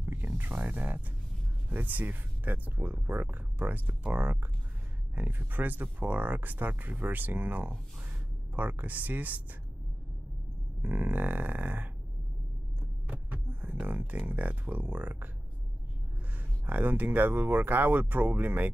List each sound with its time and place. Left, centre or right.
0.0 s music: right
1.7 s speech: right
10.8 s speech: right
13.1 s hum: right
13.8 s speech: right
16.6 s speech: right